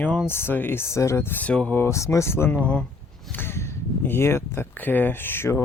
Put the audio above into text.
Нюанси, і серед всього осмисленого є таке, що